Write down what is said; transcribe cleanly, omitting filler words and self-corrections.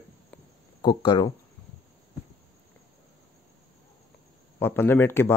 Cook करो। और 15 minute के बाद।